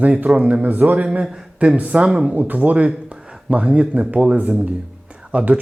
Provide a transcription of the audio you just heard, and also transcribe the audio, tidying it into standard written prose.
Нейтронними зорями, тим самим утворюють магнітне поле Землі. А до